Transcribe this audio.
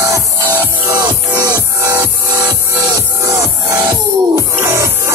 (no speech)